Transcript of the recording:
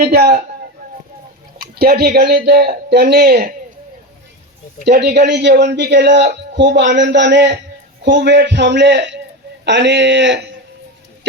त्या त्या ठिकाणी त्यांनी त्या ठिकाणी जेवण बी केलं, खूप आनंदाने, खूप वेळ थांबले आणि.